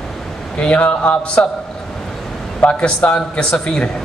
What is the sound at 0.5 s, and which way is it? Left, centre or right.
Speech, left.